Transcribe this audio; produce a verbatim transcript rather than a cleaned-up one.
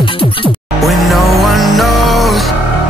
When no one knows.